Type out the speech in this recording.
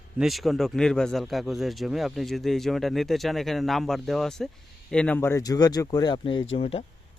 নিষ্কণ্টক নির্ভেজাল কাগজের জমি। আপনি যদি এই জমিটা নিতে চান, এখানে নাম্বার দেওয়া আছে, এই নাম্বারে যোগাযোগ করে আপনি এই জমিটা